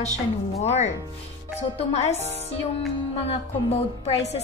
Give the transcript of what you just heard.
Russian war. So, tumaas yung mga commode prices.